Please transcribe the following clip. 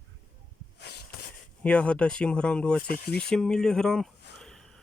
Ягода 7 грам 28 мг.